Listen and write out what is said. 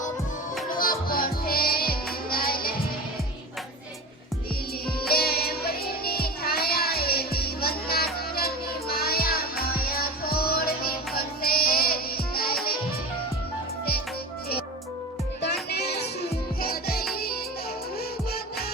ભૂલવો પડશે, વિદાય લે. લીલી લીમડીની છાયા એવી વંદના ટીચરની માયા, માયા છોડવી પડશે, વિદાય લે પડશે. તને સુખ દઈ દઉં.